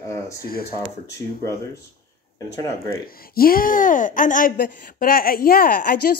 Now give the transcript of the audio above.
Studio time for two brothers, and it turned out great. Yeah, and I just.